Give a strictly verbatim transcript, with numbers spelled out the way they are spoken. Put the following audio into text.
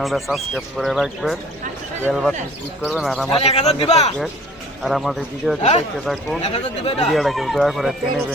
চ্যানেলটা সাবস্ক্রাইব করে রাখবেন, bell button click করবেন আর আমাদের সঙ্গে থাকবেন। আর আমাদের ভিডিওটি দেখতে থাকুন। ভিডিওটা কেউ দয়া করে টেনে।